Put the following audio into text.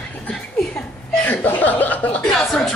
Yeah. Got some.